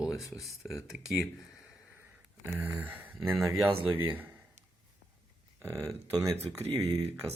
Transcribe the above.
Ось такі ненав'язливі тони цукрів і.